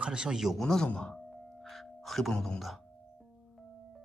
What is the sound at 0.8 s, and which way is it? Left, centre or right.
Music, centre.